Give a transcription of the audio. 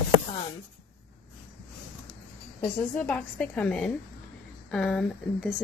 This is the box they come in. This